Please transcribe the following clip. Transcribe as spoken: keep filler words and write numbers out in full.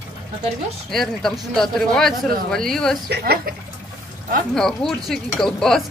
Оторвешь? Эрни там что-то отрывается, развалилось. А? А? Огурчики, колбаски.